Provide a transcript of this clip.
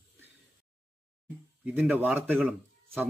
ഇതിന്റെ വാർത്തകളും.